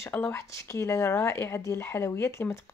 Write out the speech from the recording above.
شاء الله واحد التشكيلة رائعة ديال الحلويات اللي ما.